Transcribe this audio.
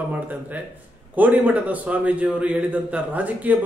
ಮಾಡ್ತಾರೆ ಅಂದ್ರೆ, ಕೋಡಿಮಠದ ಸ್ವಾಮೀಜಿಯವರು ಹೇಳಿದಂತ ರಾಜಕೀಯ.